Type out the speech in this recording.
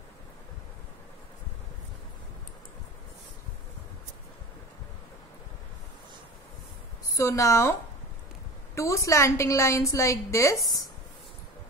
So now two slanting lines like this.